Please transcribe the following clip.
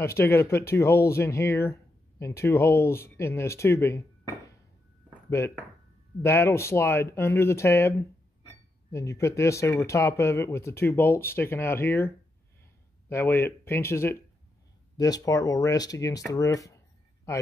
I've still got to put two holes in here and two holes in this tubing, but that'll slide under the tab. Then you put this over top of it with the two bolts sticking out here. That way it pinches it. This part will rest against the roof. I